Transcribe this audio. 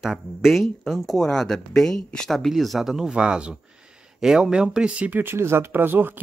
Tá bem ancorada, bem estabilizada no vaso. É o mesmo princípio utilizado para as orquídeas.